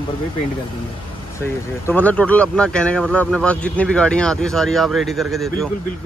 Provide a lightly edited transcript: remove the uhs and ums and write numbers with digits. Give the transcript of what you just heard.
Number पे paint कर देंगे। सही है, सही है। तो मतलब टोटल अपना कहने का मतलब अपने पास जितनी भी गाड़ियाँ आती है सारी आप रेडी करके देते हो? बिल्कुल।